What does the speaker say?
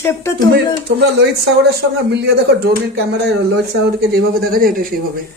তোমরা লোহিত সাগরের সঙ্গে মিলিয়ে দেখো, ড্রোনের ক্যামেরায় লোহিত সাগরকে যেভাবে দেখা যায় এটা সেইভাবে।